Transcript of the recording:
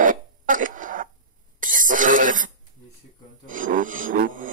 E esse canto é muito forte.